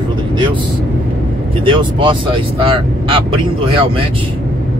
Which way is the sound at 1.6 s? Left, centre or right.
Right.